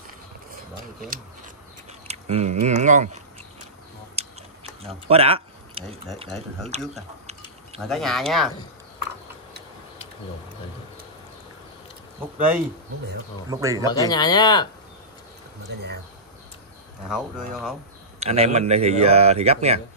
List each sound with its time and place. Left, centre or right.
0.5 s a sound: right
2.0 s speech: centre
4.1 s a sound: centre
5.1 s speech: centre
6.2 s speech: centre
12.4 s speech: centre
13.8 s speech: centre
18.2 s speech: centre